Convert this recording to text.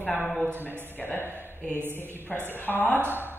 Flour and water mixed together is if you press it hard,